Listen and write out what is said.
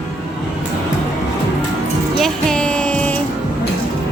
Yehey!